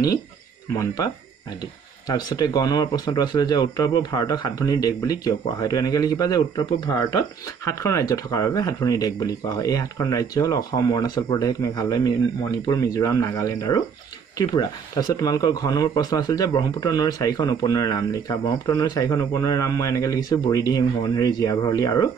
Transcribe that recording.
মনপাপ আদি। তাৰপিছতে গ নম্বৰ প্ৰশ্নটো আছিলে যে উত্তৰ পূব ভাৰতক সাতভনীৰ দেশ বুলি কিয় কোৱা হয়? এইটো এনেকৈ লিখিবা যে উত্তৰ পূব ভাৰতত সাতখন ৰাজ্য থকাৰ বাবে সাতভনীৰ দেশ বুলি কোৱা হয়। এই সাতখন ৰাজ্য হ'ল অসম, অৰুণাচল প্ৰদেশ, মেঘালয়, মণিপুৰ, মিজোৰাম, নাগালেণ্ড আৰু ত্ৰিপুৰা। তাৰপিছত তোমালোকৰ ঘ নম্বৰ প্ৰশ্ন আছিল যে ব্ৰহ্মপুত্ৰ নৈৰ চাৰিখন উপনৈৰ নাম লিখা। ব্ৰহ্মপুত্ৰ নৈৰ চাৰিখন উপনৈৰ নাম মই এনেকৈ লিখিছোঁ: বুঢ়ীদিহিং, সোৱণশিৰি, জীয়াভৰলী আৰু